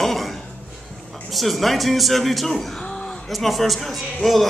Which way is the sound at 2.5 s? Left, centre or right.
Centre.